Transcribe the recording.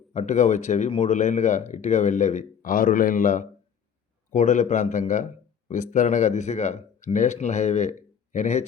అటుగా వచ్చేవి, 3 లైన్లుగా ఇటుగా వెళ్ళేవి. 6 లైన్ల కూడలి ప్రాంతంగా విస్తరణగా దిశగా national highway NH.